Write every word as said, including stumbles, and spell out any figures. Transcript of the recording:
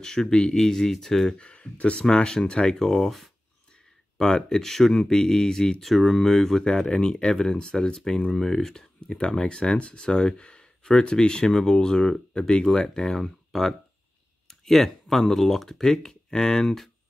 It should be easy to, to smash and take off, but it shouldn't be easy to remove without any evidence that it's been removed, if that makes sense. So for it to be shimmable is a, a big letdown, but yeah, fun little lock to pick, and